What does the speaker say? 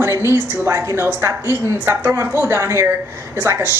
When it needs to, like, you know, stop eating, stop throwing food down here. It's like a